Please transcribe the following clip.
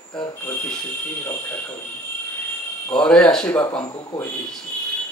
ତାର ପ୍ରତିଶ୍ରୁତି ରକ୍ଷା କରିନି। ଘରେ ଆସି ବାପାଙ୍କୁ କହିଦେଇଛି।